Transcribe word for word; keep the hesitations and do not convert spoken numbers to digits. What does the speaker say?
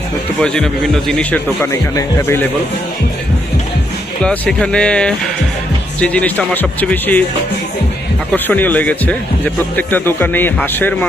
নিত্য প্রয়োজনীয় বিভিন্ন জিনিসের দোকান এখানে অ্যাভেলেবল। প্লাস এখানে যে জিনিসটা আমার সবচেয়ে বেশি আকর্ষণীয় লেগেছে যে প্রত্যেকটা দোকানেই হাঁসের মাংস।